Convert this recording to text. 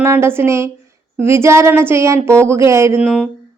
ഫെർണാണ്ടസിനെ വിചാരണ ചെയ്യാൻ പോകുകയായിരുന്നു.